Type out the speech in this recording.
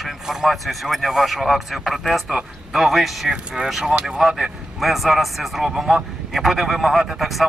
Інформацію сьогодні, вашу акцію протесту до вищих ешелонів влади. Ми зараз це зробимо і будемо вимагати так само.